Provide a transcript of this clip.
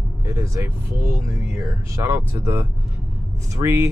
It is a full new year. Shout out to the three